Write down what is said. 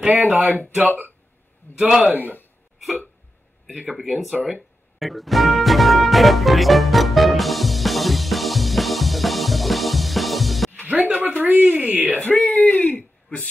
And I'm done. Hiccup again, sorry. Drink number 3! 3! With